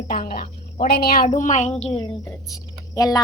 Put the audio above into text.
விட்டாங்களா. உடனே ஆடும் மயங்கி விழுந்துருச்சு. எல்லா.